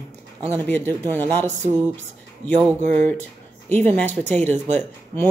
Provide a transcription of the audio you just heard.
I'm going to be doing a lot of soups, yogurt, even mashed potatoes, but